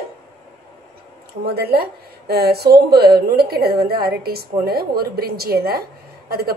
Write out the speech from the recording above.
முதல்ல சோம்பு நுணுக்கினது வந்து அரை டீஸ்பூனு, ஒரு பிரிஞ்சி இலை, அதுக்கப்புறம்.